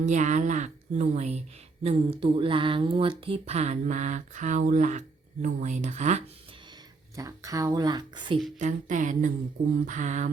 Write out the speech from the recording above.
ยาหลักหน่วย 1 ตุลางวดที่ผ่านมาเข้าหลักหน่วยนะคะ จะเข้าหลัก10ตั้งแต่ 1 กุมภา